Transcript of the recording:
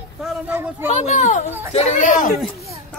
I don't know what's wrong with me. Turn around.